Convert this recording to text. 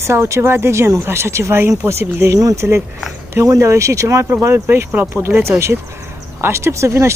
Sau ceva de genul, că așa ceva e imposibil. Deci nu înțeleg pe unde au ieșit. Cel mai probabil pe aici, pe la poduleț au ieșit. Aștept să vină.